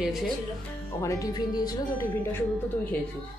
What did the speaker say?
ওখানে টিফিন দিয়েছিল, তো টিফিনটা শুধু তো তুই খেয়েছিস।